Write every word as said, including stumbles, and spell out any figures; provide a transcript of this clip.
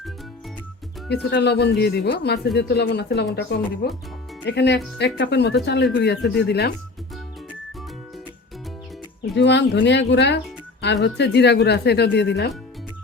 কিছুটা লবণ দিয়ে দিব। মাছে যেহেতু লবণ আছে, লবণটা কম দিব। এখানে এক এক কাপের মতো চালের গুঁড়ি আছে, দিয়ে দিলাম। জোয়ান, ধনিয়া গুঁড়া আর হচ্ছে জিরা গুঁড়া আছে, এটাও দিয়ে দিলাম।